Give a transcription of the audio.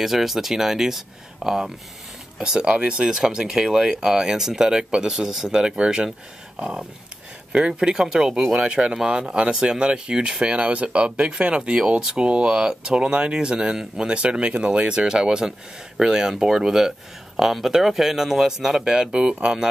Lasers, the T90s. Obviously, this comes in K-Lite and synthetic, but this was a synthetic version. Pretty comfortable boot when I tried them on. Honestly, I'm not a huge fan. I was a big fan of the old school Total 90s, and then when they started making the lasers, I wasn't really on board with it. But they're okay nonetheless. Not a bad boot. Not